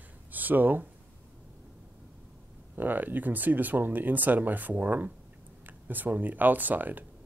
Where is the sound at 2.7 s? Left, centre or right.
Right.